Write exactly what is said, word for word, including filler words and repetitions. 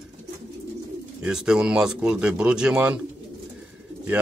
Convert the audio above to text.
Este un mascul de Brugeman.